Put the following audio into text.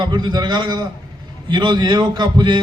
అభివృద్ధి జరగాలి కదా. ఈరోజు ఏ ఒక్క అప్పు.